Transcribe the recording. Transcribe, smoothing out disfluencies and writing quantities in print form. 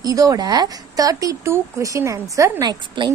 இதோட 32 question answer நான் explain.